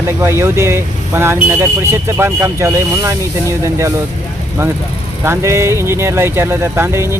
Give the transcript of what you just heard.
की बा येऊ दे, पण आम्ही नगर परिषदचं बांधकाम चालू आहे म्हणून आम्ही इथं निवेदन द्यालो. मग तांदळे इंजिनियरला विचारलं तर तांदळे इंजिनियर.